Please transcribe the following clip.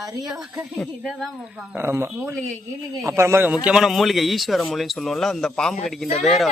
அரிய வகை இதை தான் வைப்பாங்க. ஆமா. மூலிகை கீலிகை. அப்புறமா முக்கியமான மூலிகை ஈஸ்வர மூலிகைன்னு சொல்லுவோம்ல, அந்த பாம்பு கடிக்கின்ற வேற.